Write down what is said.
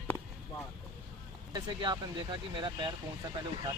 बाहर। जैसे कि आपने देखा कि मेरा पैर कौन सा पहले उठा।